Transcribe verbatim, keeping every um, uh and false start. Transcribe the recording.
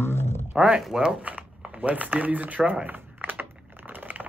All right, well, let's give these a try.